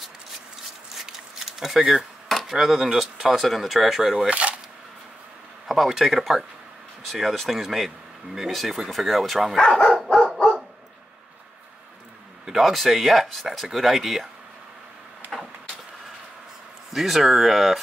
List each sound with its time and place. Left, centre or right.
1.6 s a sound: centre
2.5 s speech: centre
4.3 s a sound: right
5.7 s speech: centre
10.3 s dog: centre
12.4 s speech: centre
16.9 s speech: centre